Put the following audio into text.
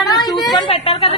చూసుకొని పెట్టాలి కదా.